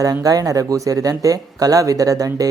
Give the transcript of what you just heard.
ರಂಗಾಯಣ ರಘು ಸೇರಿದಂತೆ ಕಲಾವಿದರ ದಂಡೇ.